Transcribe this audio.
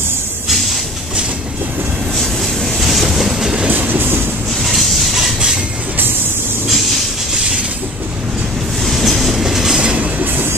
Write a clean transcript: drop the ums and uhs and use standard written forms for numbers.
(no speech)